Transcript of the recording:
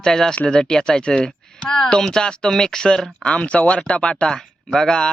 टेचायचं असलं तर टेचायचं. तुमचा असतो मिक्सर, आमचा वरटा पाटा बघा.